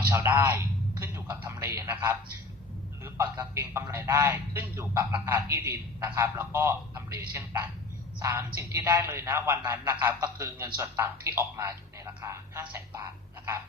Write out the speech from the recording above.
เช่าได้ขึ้นอยู่กับทำเลนะครับ หรือปล่อยเก็งกำไรได้ขึ้นอยู่กับราคาที่ดินนะครับ แล้วก็ทำเลเช่นกัน 3 สิ่งที่ได้เลยนะวันนั้นนะครับ ก็คือเงินส่วนต่างที่ออกมาอยู่ในราคา 500,000 บาทนะครับ